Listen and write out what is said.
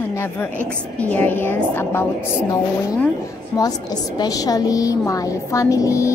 Who never experienced about snowing, most especially my family.